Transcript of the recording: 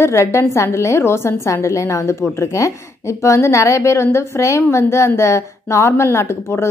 Red and சாண்டில்லையும் rose and சாண்டில்லையும் நான் வந்து போட்டிருக்கேன். இப்போ வந்து நிறைய பேர் வந்து ஃப்ரேம் வந்து அந்த நார்மல் நாட்டுக்கு போடுறது.